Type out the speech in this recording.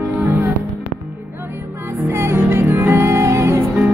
You know you're my saving grace.